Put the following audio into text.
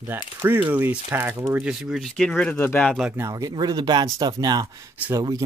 That pre-release pack. We're just getting rid of the bad luck now. We're getting rid of the bad stuff now so that we can.